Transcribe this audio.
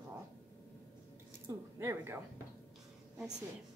Ooh, there we go. Let's see.